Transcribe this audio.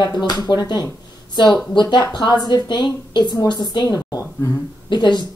got the most important thing. So with that positive thing, it's more sustainable because